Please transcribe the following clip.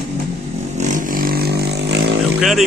Eu quero.